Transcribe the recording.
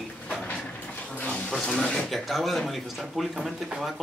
A un personaje que acaba de manifestar públicamente que va a